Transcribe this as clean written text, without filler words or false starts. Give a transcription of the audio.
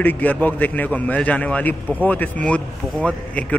Gear box देखने को मिल जाने वाली, बहुत स्मूथ, बहुत।